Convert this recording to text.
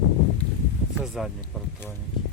Це задні парктроніки.